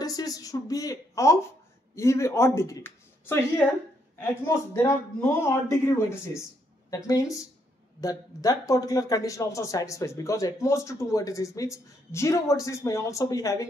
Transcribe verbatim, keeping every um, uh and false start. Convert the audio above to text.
Vertices should be of even odd degree. So here at most there are no odd degree vertices. That means that that particular condition also satisfies, because at most two vertices means zero vertices may also be having.